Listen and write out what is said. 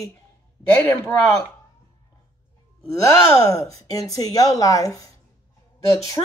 They done brought love into your life. The